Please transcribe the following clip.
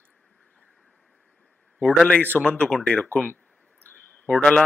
உடலை சுமந்து கொண்டிருக்கும். உடலால்.